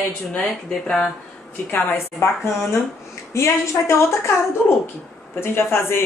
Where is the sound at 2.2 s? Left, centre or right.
Left.